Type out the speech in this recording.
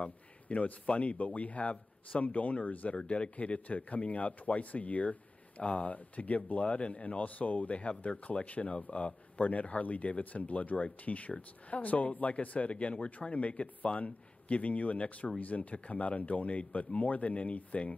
You know, it's funny, but we have some donors that are dedicated to coming out twice a year to give blood, and also they have their collection of Barnett Harley Davidson Blood Drive T-shirts. So Oh, nice. Like I said, again, we're trying to make it fun, giving you an extra reason to come out and donate, but more than anything,